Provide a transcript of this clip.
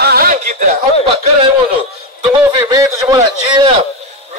A Águida, olha que bacana, Raimundo, do Movimento de Moradia.